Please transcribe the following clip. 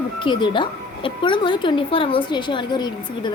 Book ചെയ്തിടുക. എപ്പോഴും ഒരു 24 അവേഴ്സിന് ശേഷമായിരിക്കും റീഡിങ്സ് കിട്ടുന്നത്.